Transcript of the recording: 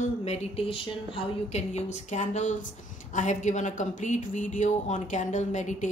Meditation, how you can use candles. I have given a complete video on candle meditation.